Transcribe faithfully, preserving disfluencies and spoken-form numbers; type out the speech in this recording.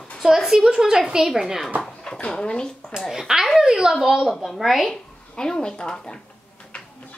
So let's see which one's our favorite now. Oh, let me close. I really love all of them, right? I don't like all of them.